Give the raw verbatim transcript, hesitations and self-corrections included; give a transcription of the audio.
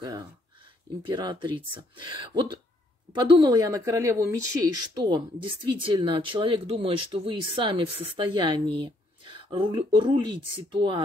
Императрица. Вот подумала я на королеву мечей, что действительно человек думает, что вы и сами в состоянии рулить ситуацией.